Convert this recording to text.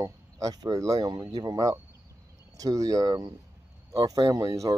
After they lay them and give them out to the our families,